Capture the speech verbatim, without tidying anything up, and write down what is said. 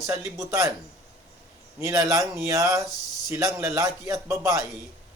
Sanlibutan. Nilalang niya silang lalaki at babae.